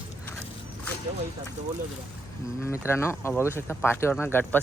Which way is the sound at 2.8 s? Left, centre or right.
Centre.